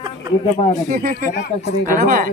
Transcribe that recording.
ಯುದ್ಧಮಾಗಲಿ. Kanakashree.